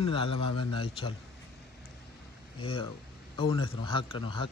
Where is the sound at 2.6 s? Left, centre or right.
Centre.